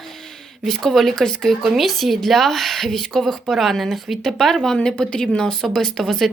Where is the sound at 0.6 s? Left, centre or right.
Centre.